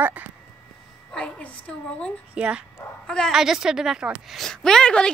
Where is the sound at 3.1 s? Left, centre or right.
Centre.